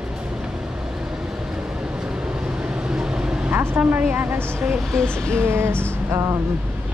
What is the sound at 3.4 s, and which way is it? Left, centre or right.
Vehicle, right.